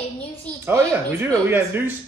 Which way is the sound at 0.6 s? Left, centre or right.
Centre.